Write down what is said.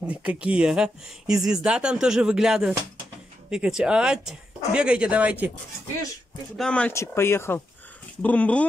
Какие, а? И звезда там тоже выглядывает. Бегайте, давайте. Куда мальчик поехал? Брум-брум.